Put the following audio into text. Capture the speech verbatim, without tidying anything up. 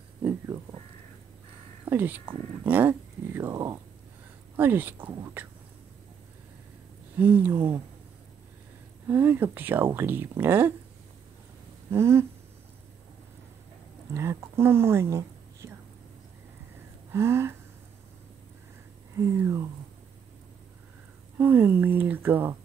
Ja. Alles gut, ne? Ja. Alles gut. No. Ich hab dich auch lieb, ne? Hm? Na, guck mal mal, ne? Ja. Hm? Ja. Oh, Milka.